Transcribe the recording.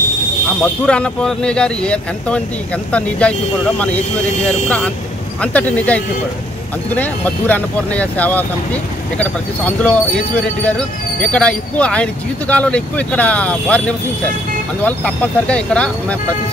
ఆ మద్దూరు అన్నపూర్ణయ్య గారు ఎంత నిజాయితీపరుడో మన ఏసీవీ రెడ్డి గారు కూడా అంతటి నిజాయితీపరుడు. అందుకనే మద్దూరు అన్నపూర్ణయ్య సేవా సమితి ఇక్కడ ప్రతి అందులో ఏసీవీ రెడ్డి గారు ఇక్కడ ఎక్కువ ఆయన జీవితకాలంలో ఎక్కువ ఇక్కడ వారు నివసించారు. అందువల్ల తప్పనిసరిగా ఇక్కడ మేము ప్రతి